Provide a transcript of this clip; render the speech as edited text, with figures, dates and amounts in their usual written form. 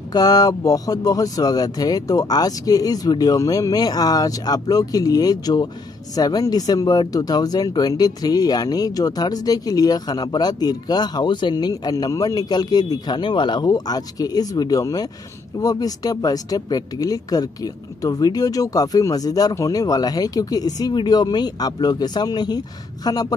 का बहुत बहुत स्वागत है। तो आज के इस वीडियो में मैं आज आप लोगों के लिए जो 7 दिसंबर 2023 यानी जो थर्सडे के लिए खानापारा तीर का house ending and number निकाल के दिखाने वाला हूँ आज के इस वीडियो में, वो भी step by step practically करके। तो वीडियो जो काफ़ी मज़ेदार होने वाला है क्योंकि इसी वीडियो में ही आप लोगों के सामने ही खानापारा।